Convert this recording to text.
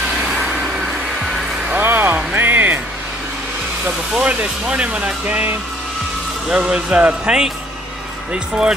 Oh man. So before this morning when I came, there was paint. These floors